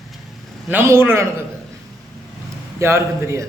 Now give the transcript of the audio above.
நம்ம ஊரில் நடந்தது யாருக்கும் தெரியாது.